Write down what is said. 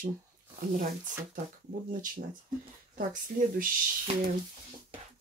Нравится. Так, буду начинать. Так, следующее.